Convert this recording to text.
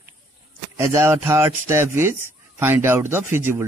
As our third step is find out the feasible.